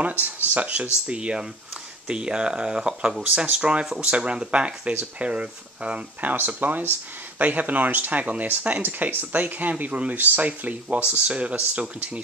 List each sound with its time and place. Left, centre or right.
0.0 s speech: right; by 3.3 s centre
3.3 s speech: right
6.3 s speech: right